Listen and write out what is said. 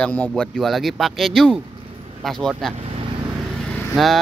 Yang mau buat jual lagi pakai Ju passwordnya. Nah.